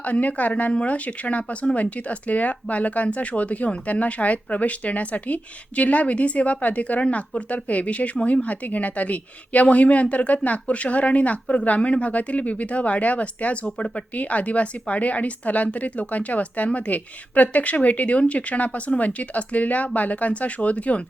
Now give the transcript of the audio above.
अन्य कारणांमुळे शिक्षणापासून वंचित असलेल्या बालकांचा शोध घेऊन त्यांना शाळेत प्रवेश देण्यासाठी जिल्हा विधी सेवा प्राधिकरण नागपूरतर्फे विशेष मोहीम हाती घेण्यात आली. या मोहिमेअंतर्गत नागपूर शहर आणि नागपूर ग्रामीण भागातील विविध वाड्या, वस्त्या, झोपडपट्टी, आदिवासी पाडे आणि स्थलांतरित लोकांच्या वस्त्यांमध्ये प्रत्यक्ष भेटी देऊन शिक्षणापासून वंचित असलेल्या बालकांचा शोध घेऊन.